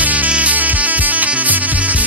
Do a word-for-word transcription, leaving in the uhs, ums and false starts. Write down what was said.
(no speech)